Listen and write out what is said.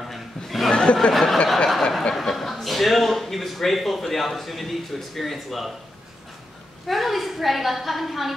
Him. Still, he was grateful for the opportunity to experience love. Rona Lisa Peretti left Putnam County.